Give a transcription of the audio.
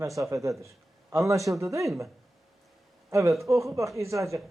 Mesafededir. Anlaşıldı değil mi? Evet, oku bak izah.